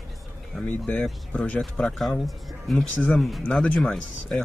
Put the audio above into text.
A minha ideia, projeto para carro, não precisa nada demais. É.